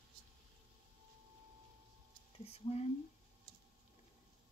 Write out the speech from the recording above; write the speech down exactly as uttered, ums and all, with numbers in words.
This one.